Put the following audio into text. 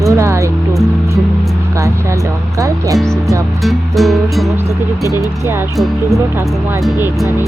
আর একটু কাঁচা লঙ্কা আর ক্যাপসিকাম। তো সমস্ত কিছু কেটে দিচ্ছি। আর সবজিগুলো ঠাকুমা আজকে এখানেই।